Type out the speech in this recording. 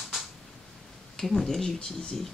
Quel modèle j'ai utilisé?